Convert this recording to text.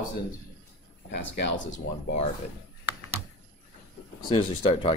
Pascals is 1 bar, but as soon as we start talking